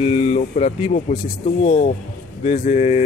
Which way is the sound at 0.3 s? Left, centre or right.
Left.